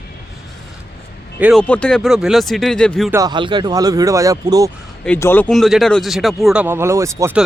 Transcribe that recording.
এর ওপর থেকে পুরো ভেলোর সিটির যে ভিউটা, হালকা একটু ভালো ভিউটা পাওয়া যায়। পুরো এই জলকুণ্ড যেটা রয়েছে সেটা পুরোটা ভালো স্পষ্ট।